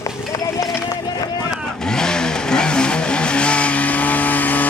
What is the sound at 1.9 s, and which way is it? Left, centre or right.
Vehicle, centre.